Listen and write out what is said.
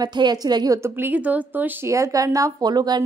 मिठाई अच्छी लगी हो तो प्लीज़ दोस्तों शेयर करना, फॉलो करना।